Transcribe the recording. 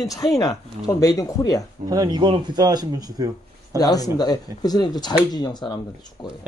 In China, 전 made in Korea. 사장님, 이거는 불쌍하신 분 주세요. 네, 알았습니다. 예. 그래서 또 자유진영 사람들한테 줄 거예요.